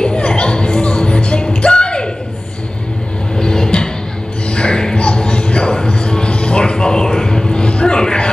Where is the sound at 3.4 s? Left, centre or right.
Centre.